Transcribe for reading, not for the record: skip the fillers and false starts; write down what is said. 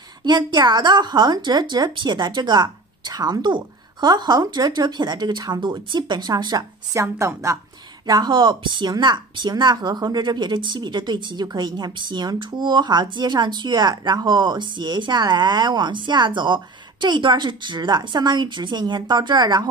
你看点儿到横折折撇的这个长度和横折折撇的这个长度基本上是相等的。然后平捺和横折折撇这齐笔这对齐就可以。你看平出好接上去，然后斜下来往下走，这一段是直的，相当于直线。你看到这儿，然后。